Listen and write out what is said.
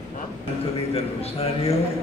Anthony del Rosario.